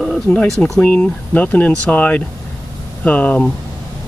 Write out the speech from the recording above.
It's nice and clean, nothing inside.